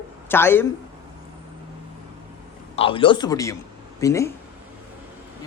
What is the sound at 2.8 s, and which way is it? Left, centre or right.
A man's voice, centre.